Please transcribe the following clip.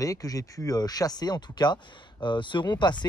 Que j'ai pu chasser en tout cas, seront passés.